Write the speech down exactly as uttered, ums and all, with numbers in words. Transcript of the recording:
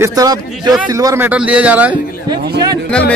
इस तरफ जो सिल्वर मेडल लिया जा रहा है। फाइनल।